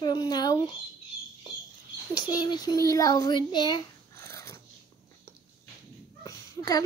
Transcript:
Room now. You see Miss Mila over there.